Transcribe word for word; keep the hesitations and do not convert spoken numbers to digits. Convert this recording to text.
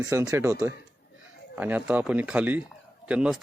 Sunset होतोय आणि आता आपण खाली जन्मस्थान.